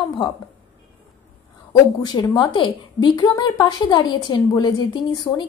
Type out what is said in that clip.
সম্ভব। অঙ্কুশের মতে, বিক্রমের পাশে দাঁড়িয়েছেন বলে যে তিনি সোনি।